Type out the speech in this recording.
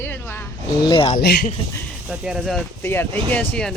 લે આ લે. તો અત્યારે જો તૈયાર થઈ ગયા છીએ અને.